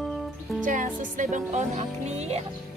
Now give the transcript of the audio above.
ចាសួស្តីបងប្អូនទាំងអស់គ្នា។